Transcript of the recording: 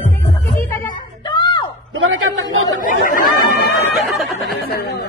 Makikita niya. Two! Bumalik ka, takbo, takbo!